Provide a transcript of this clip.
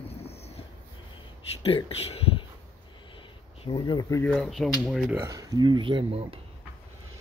sticks. So we got to figure out some way to use them up.